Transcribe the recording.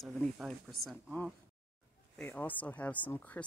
75% off. They also have some